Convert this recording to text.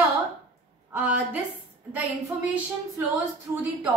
Here, the information flows through the